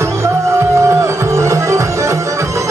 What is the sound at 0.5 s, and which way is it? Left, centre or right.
Music, right.